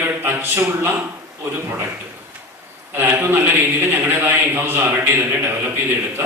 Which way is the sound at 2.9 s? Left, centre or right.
Right.